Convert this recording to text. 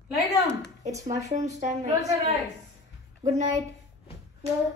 Lie down. It's mushrooms time. Close your eyes. Good night.